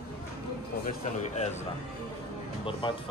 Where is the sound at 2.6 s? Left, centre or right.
Centre.